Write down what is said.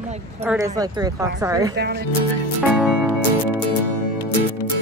Or it is like 3 o'clock, sorry.